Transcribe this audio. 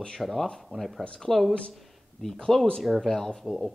Shut off. When I press close, the close air valve will open.